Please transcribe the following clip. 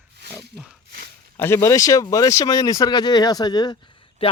असे बरेचसे बरेचसे म्हणजे निसर्गाचे हे असायचे. ते.